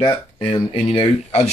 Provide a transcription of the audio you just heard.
That and you know, I just.